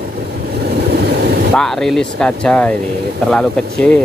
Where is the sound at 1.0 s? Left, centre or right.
Right.